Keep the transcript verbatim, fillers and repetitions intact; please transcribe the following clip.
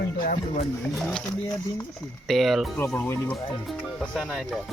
તેલ. પણ ઓલી વખતે.